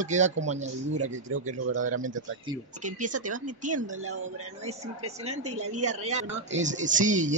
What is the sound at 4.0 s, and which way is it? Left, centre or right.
Speech, right.